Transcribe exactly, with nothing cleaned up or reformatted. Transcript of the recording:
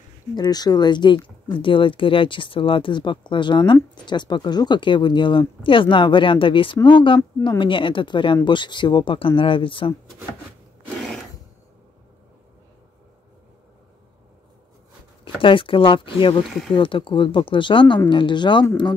Решила здесь сделать горячий салат из баклажана. Сейчас покажу, как я его делаю. Я знаю, вариантов есть много, но мне этот вариант больше всего пока нравится. В китайской лавке я вот купила такой вот баклажан, он у меня лежал, но